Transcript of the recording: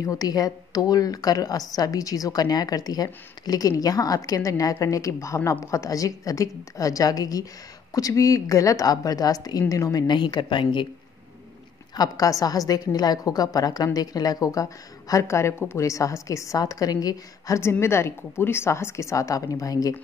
होती है, तोल कर सभी चीज़ों का न्याय करती है, लेकिन यहाँ आपके अंदर न्याय करने की भावना बहुत अधिक अधिक जागेगी। कुछ भी गलत आप बर्दाश्त इन दिनों में नहीं कर पाएंगे। आपका साहस देखने लायक होगा, पराक्रम देखने लायक होगा। हर कार्य को पूरे साहस के साथ करेंगे, हर जिम्मेदारी को पूरी साहस के साथ आप निभाएंगे।